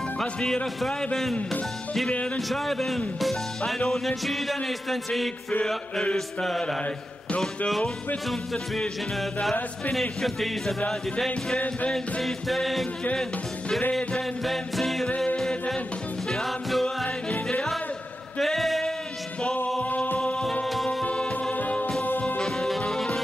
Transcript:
Was wir auch treiben, die werden schreiben, ein Unentschieden ist ein Sieg für Österreich. Doch der Opitz und der Zwischner, das bin ich und dieser da, die denken, wenn sie denken, die reden, wenn sie reden, sie haben nur ein Ideal, den Sport.